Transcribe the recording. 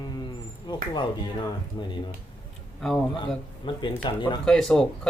โอ้คือเว้าดีเนาะมื้อนี้เนาะ เอามันก็ มันเป็นสั่นนี่เนาะ คนเคยโศกเค